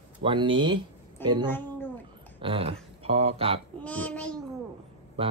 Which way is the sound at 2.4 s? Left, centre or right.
Centre.